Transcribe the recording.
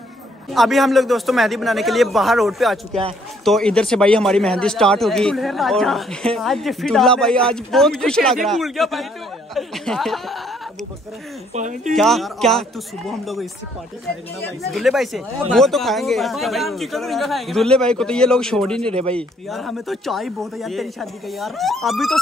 अभी हम लोग दोस्तों मेहंदी बनाने के लिए बाहर रोड पे आ चुके हैं, तो इधर से भाई हमारी मेहंदी स्टार्ट होगी। और दूल्हा भाई आज बहुत खुश लग रहा है। क्या क्या तो सुबह हम लोग इससे पार्टी खाएंगे ना भाई, दूल्हे भाई से वो तो खाएंगे। दूल्हे भाई को तो ये लोग छोड़ ही नहीं रहे भाई। यार हमें तो चाय बहुत है यार तेरी शादी का यार। अभी तो।